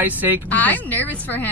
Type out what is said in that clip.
Sake. I'm nervous for him.